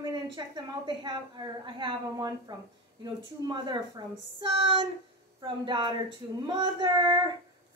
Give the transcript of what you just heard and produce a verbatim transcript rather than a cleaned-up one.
In and check them out. They have, or I have one from, you know, to mother from son, from daughter to mother.